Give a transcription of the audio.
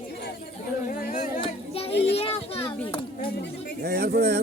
এরপরে।